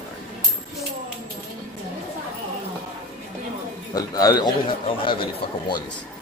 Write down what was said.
I don't have any fucking ones.